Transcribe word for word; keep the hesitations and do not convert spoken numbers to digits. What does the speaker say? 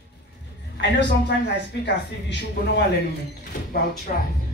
I know sometimes I speak as if you should go lẹ́nu mi, but I'll try.